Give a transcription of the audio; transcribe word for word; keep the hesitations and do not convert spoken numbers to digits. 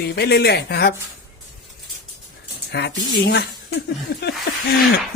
ไปเรื่อยๆนะครับ หาตีอิงละ